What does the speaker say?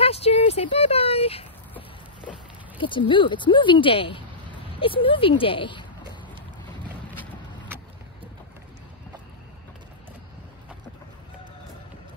Pasture, say bye-bye. I get to move. It's moving day. It's moving day.